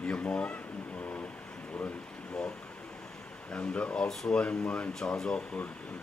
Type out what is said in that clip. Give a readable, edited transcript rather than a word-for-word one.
DMO Bhorang block, and also I am in charge of